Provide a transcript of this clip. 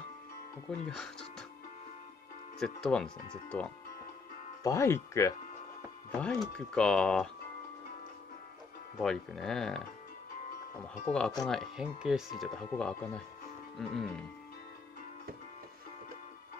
ここにがちょっと。Z1 ですね、Z1。バイク。バイクか。バイクね。あ、もう箱が開かない。変形しすぎちゃって箱が開かない。うんうん。